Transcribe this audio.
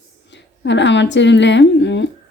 আর আমার চ্যানেলে।